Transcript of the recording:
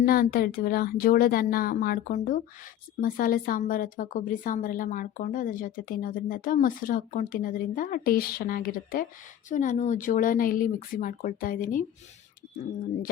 ಅನ್ನ ಅಂತ ಹೇಳ್ತೀವಲ್ಲ, ಜೋಳದ ಅನ್ನ ಮಾಡಿಕೊಂಡು ಮಸಾಲೆ ಸಾಂಬಾರು ಅಥವಾ ಕೊಬ್ಬರಿ ಸಾಂಬಾರೆಲ್ಲ ಮಾಡಿಕೊಂಡು ಅದ್ರ ಜೊತೆ ತಿನ್ನೋದ್ರಿಂದ ಅಥವಾ ಮೊಸರು ಹಾಕ್ಕೊಂಡು ತಿನ್ನೋದ್ರಿಂದ ಟೇಸ್ಟ್ ಚೆನ್ನಾಗಿರುತ್ತೆ. ಸೊ ನಾನು ಜೋಳನ ಇಲ್ಲಿ ಮಿಕ್ಸಿ ಮಾಡ್ಕೊಳ್ತಾ ಇದ್ದೀನಿ.